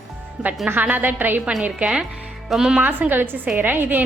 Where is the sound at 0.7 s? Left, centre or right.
Right.